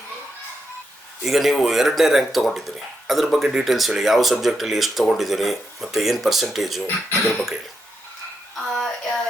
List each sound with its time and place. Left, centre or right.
1.2 s speech: centre
6.8 s speech: left
8.5 s a sound: centre